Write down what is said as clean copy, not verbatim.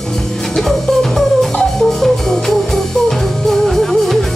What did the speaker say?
(no speech)